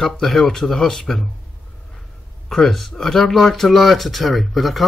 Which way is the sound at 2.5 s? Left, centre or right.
Centre.